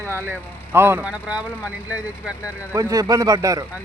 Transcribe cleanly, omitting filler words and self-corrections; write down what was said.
రాలేము. అవును. మన ప్రాబ్లం మన ఇంట్లో తెచ్చి పెట్టలేరు కదా. కొంచెం ఇబ్బంది పడ్డారు.